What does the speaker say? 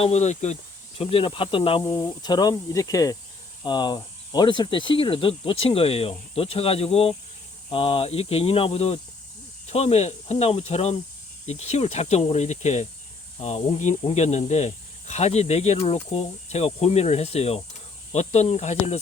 나무도 좀 전에 봤던 나무처럼 이렇게 어렸을 때 시기를 놓친 거예요. 놓쳐가지고 이렇게 이 나무도 처음에 헛나무처럼 이렇게 키울 작정으로 이렇게 옮겼는데 가지 4개를 놓고 제가 고민을 했어요. 어떤 가지를